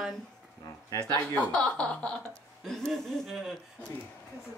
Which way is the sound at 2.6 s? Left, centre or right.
Centre.